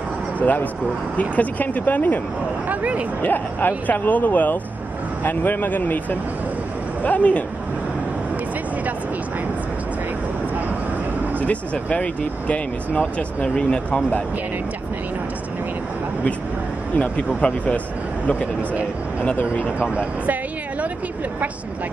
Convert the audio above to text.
So that was cool. Because he came to Birmingham. Oh, really? Yeah, I've traveled all the world, and where am I going to meet him? Birmingham. He's visited us a few times, which is really cool as well. So this is a very deep game. It's not just an arena combat game. Yeah, no, definitely not just an arena combat. Which, you know, people probably first look at it and say, another arena combat game. So, you know, a lot of people have questioned, like,